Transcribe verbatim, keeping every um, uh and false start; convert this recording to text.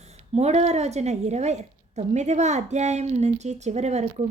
మూడవ రోజున ఇరవై తొమ్మిదవ అధ్యాయం నుంచి చివరి వరకు.